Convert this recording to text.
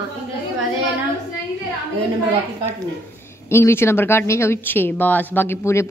English वाले ना number बाकी घट्ट ने। इंग्लिश च नंबर घट्ट ने, ओह् बी 6 बस, बाकी पूरे।